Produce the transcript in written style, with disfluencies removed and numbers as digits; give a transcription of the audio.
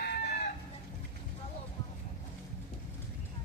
(no speech)